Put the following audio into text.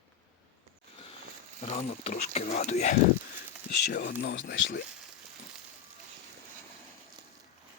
Ранок трошки радує. І ще одного знайшли.